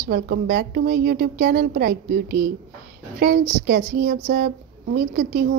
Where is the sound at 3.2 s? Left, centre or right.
Right.